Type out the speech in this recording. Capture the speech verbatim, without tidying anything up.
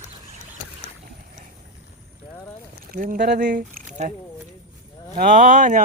ഇതെന്തരത്? ആ ഞാൻ.